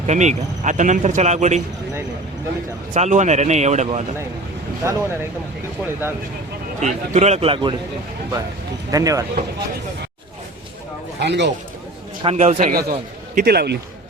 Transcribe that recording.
कमी आहे का? आता नंतरच्या लागवडी? नाही, कमी चालू. चालू होणार आहे नाही एवढ्या भावाला? नाही, चालू होणार आहे, एकदम किरकोळ आहे 10. ठीक आहे. तुरळक लागवड आहे. बरं, ठीक. धन्यवाद. खानगाव. खानगावचं आहे का? किती लावली?